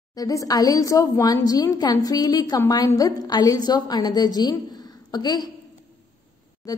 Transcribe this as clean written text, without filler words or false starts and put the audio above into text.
That is, alleles of one gene can freely combine with alleles of another gene. Okay. The